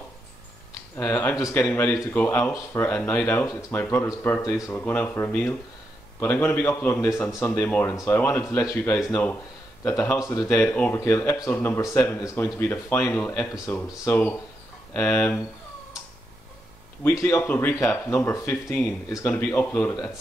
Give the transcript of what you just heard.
I'm just getting ready to go out for a night out. It's my brother's birthday, so we're going out for a meal. But I'm going to be uploading this on Sunday morning, so I wanted to let you guys know that the House of the Dead Overkill episode number 7 is going to be the final episode. So, weekly upload recap number 15 is going to be uploaded at